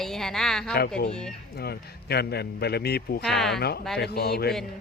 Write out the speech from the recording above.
หาหน้าเฮา ครับผม ก็ดี ย้อนอันบารมีปู่ขาวเนาะ บารมี ไปขอเพิ่น เพิ่น